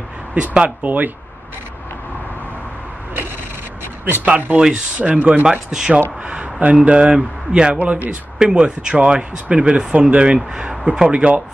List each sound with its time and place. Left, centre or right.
0.3 s speech: right
4.0 s speech: right
4.6 s speech: centre
5.0 s speech: right
7.8 s speech: right
8.4 s speech: centre